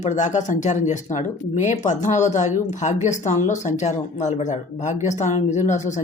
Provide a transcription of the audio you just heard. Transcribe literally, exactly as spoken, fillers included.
ఇప్పటిదాకా సంచారం చేస్తున్నాడు. మే పద్నాలుగో తారీఖు భాగ్యస్థానంలో సంచారం మొదలు పెడతాడు. భాగ్యస్థానం మిథున రాశిలో.